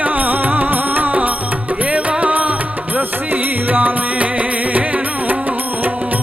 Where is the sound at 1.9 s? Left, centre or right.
Right.